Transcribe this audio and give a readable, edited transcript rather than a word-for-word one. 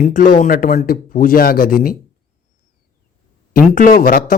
ఇంట్లో ఉన్నటువంటి పూజా గదిని, ఇంట్లో వ్రతం.